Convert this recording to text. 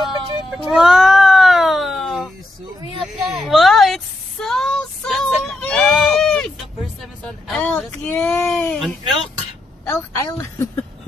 Wow! So big. Wow, it's so, so That's an elk. Big! That's the first time it's an elk. Elk, yay! An elk! Elk Island.